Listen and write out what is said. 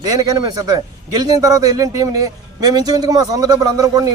దేనికైనా మేము సిద్ధమే. గెలిచిన తర్వాత వెళ్ళిన టీంని మేము ఇంచుమించుకు మా సొంత డబ్బులు అందరం కూడా.